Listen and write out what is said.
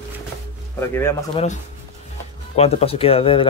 Para que vean más o menos cuánto espacio queda desde la